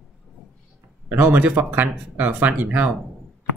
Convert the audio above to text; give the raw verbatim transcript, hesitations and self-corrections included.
然后我们就翻看呃翻引号。